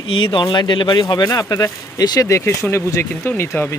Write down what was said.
Eid online delivery হবে না, আপনারা এসে দেখে শুনে বুঝে কিন্তু নিতে হবে।